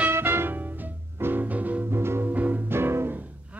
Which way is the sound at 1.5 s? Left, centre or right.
Right.